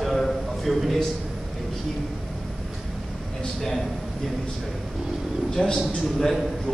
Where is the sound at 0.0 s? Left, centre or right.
Centre.